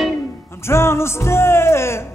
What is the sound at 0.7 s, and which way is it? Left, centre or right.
Music, left.